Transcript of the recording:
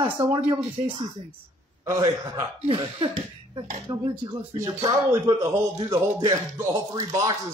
I want to be able to taste these things. Oh, yeah. Don't put it too close to the We should probably put the whole damn, all three boxes.